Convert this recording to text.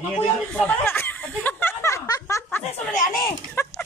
Kuya dito sa balay. Pagtigil ko ana. Sa sulod ani.